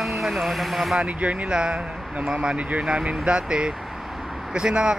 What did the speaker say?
Ng mga manager nila, ng mga manager namin dati. Kasi.